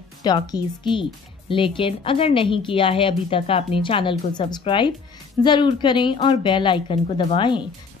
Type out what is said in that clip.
Talkies की। लेकिन अगर नहीं किया है अभी तक आपने चैनल को सब्सक्राइब जरूर करें और बेल आइकन को दबाएं।